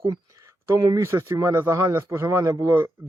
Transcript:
В тому місяці в мене загальне споживання було.